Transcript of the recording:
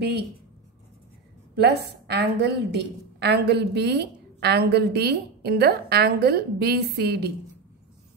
B plus angle D, angle B, angle D, இந்த angle BCD.